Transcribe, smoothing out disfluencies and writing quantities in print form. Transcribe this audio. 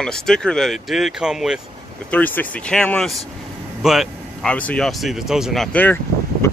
On the sticker that it did come with the 360 cameras, but obviously y'all see that those are not there.